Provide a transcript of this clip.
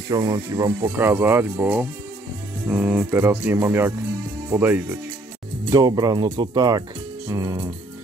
Wyciągnąć i wam pokazać, bo teraz nie mam jak podejrzeć. Dobra, no to tak.